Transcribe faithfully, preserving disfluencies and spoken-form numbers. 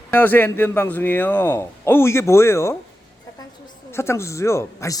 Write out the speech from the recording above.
안녕하세요. 엠비엔 방송이에요. 어우, 이게 뭐예요? 사탕수수. 사탕수수요? 맛있.